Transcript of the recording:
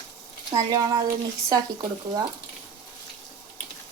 നല്ലോണം അത് മിക്സാക്കി കൊടുക്കുക.